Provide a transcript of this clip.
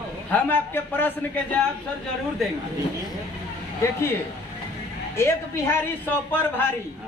हम आपके प्रश्न के जवाब सर जरूर देंगे। देखिए, एक बिहारी 100 पर भारी।